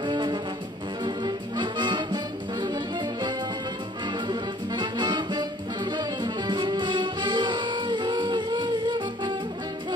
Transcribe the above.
(no speech)